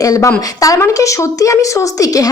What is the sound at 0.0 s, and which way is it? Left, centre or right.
A woman's voice, left.